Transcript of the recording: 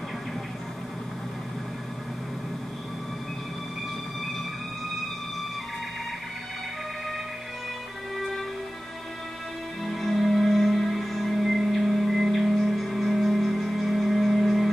(no speech)